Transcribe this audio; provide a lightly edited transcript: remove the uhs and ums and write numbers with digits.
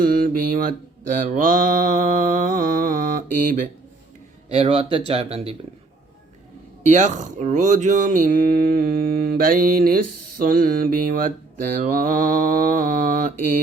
ওয়াত-তারাইব, এর রতে চার টান দিবেন। ইয়াখরুজু মিন বাইনিস সুলবি ওয়াত-তারাইব।